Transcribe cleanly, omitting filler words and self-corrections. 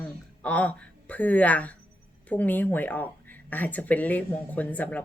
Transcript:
อ๋อเพื่อ พรุ่งนี้หวยออก อาจจะเป็นเลขมงคลสำหรับ